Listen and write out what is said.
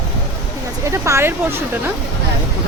ঠিক আছে, এটা পাড়ের পোর্শনটা না?